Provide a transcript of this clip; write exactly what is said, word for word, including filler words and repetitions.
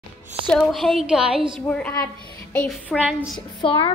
So hey guys, we're at a friend's farm.